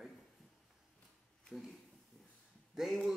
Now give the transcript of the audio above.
Right? Twinkie. They will.